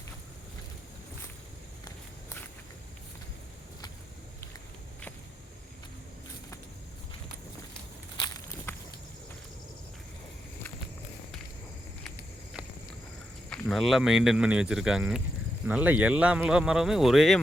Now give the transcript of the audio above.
நல்லா மெயின்டைன் பண்ணி வச்சுருக்காங்க. நல்லா எல்லா மரமுமே ஒரே.